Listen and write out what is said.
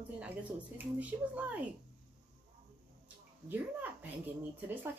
I guess it was his music. She was like, you're not banging me to this. Like,